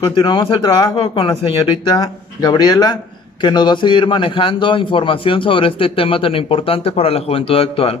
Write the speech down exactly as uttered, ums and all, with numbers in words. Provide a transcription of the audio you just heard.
Continuamos el trabajo con la señorita Gabriela, que nos va a seguir manejando información sobre este tema tan importante para la juventud actual.